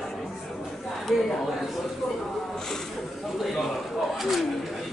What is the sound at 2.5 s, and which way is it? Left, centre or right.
Speech, centre.